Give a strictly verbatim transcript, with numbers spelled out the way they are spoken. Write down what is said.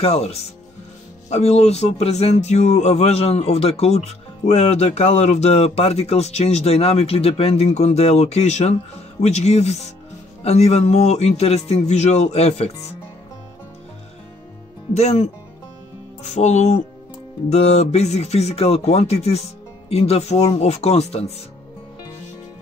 colors. I will also present you a version of the code where the color of the particles change dynamically depending on the location, which gives an even more interesting visual effects. Then follow the basic physical quantities in the form of constants.